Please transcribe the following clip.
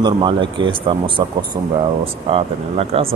Normales que estamos acostumbrados a tener en la casa.